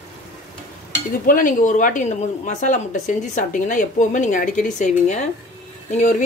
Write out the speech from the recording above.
இது போல் நீங்கள் ஒரு வாட்டி இந்த மசாலா முட்டை செஞ்சு சாப்பிட்டீங்கன்னா எப்போவுமே நீங்கள் அடிக்கடி செய்வீங்க. நீங்கள் ஒரு